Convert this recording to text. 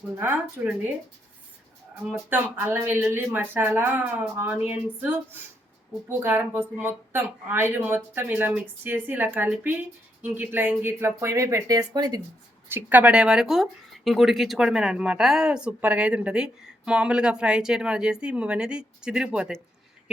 చూడండి, మొత్తం అల్లం వెల్లుల్లి మసాలా, ఆనియన్స్, ఉప్పు, కారం, పసుపు, మొత్తం ఆయిల్ మొత్తం ఇలా మిక్స్ చేసి ఇలా కలిపి ఇంక ఇట్లా పొయ్యి మీద పెట్టేసుకొని ఇది చిక్కబడే వరకు ఇంక ఉడికించుకోవడమే అనమాట. సూపర్గా అయితే ఉంటుంది. మామూలుగా ఫ్రై చేయడం అలా చేస్తే ఇవి అనేది చిదిరిపోతాయి.